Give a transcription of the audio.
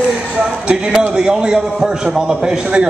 Did you know the only other person on the face of the